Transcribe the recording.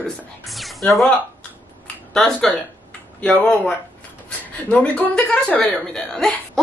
うるさい。やば。確かに。やばお前。飲み込んでから喋れよみたいなね。